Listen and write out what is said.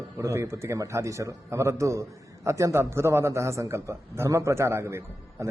ಉಡುಪಿ ಪುತ್ತಿಗೆ ಮಠಾಧೀಶರು. ಅವರದ್ದು ಅತ್ಯಂತ ಅದ್ಭುತವಾದಂತಹ ಸಂಕಲ್ಪ, ಧರ್ಮ ಪ್ರಚಾರ ಆಗಬೇಕು. ಅಂದ್ರೆ.